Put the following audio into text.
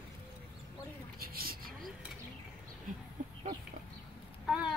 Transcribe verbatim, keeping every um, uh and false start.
What do you want? Uh,